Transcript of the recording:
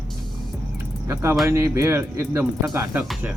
ટકાભાઈની ભેળ એકદમ ટકાટક છે.